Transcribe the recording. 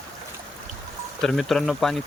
तर मित्रांनो, पाणी.